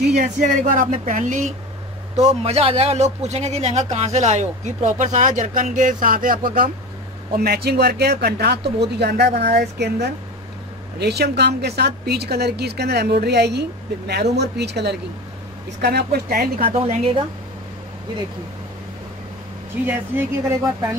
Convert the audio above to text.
चीज़ ऐसी है अगर एक बार आपने पहन ली तो मज़ा आ जाएगा। लोग पूछेंगे कि लहंगा कहाँ से लाए हो, कि प्रॉपर सारा जरकन के साथ है आपका काम और मैचिंग वर्क है। कंट्रास्ट तो बहुत ही जानदार बना है इसके अंदर। रेशम काम के साथ पीच कलर की इसके अंदर एम्ब्रॉयडरी आएगी, मैरून और पीच कलर की। इसका मैं आपको स्टाइल दिखाता हूँ लहंगे का। ये देखिए, चीज़ ऐसी है कि अगर एक बार पहन।